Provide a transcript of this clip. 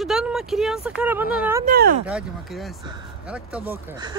Ajudando uma criança, cara, abandonada. É verdade, uma criança. Ela que tá louca.